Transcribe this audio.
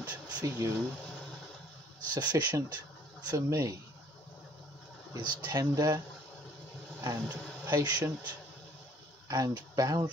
For you, sufficient for me, is tender and patient and boundless.